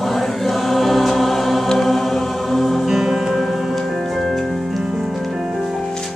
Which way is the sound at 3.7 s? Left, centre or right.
Centre.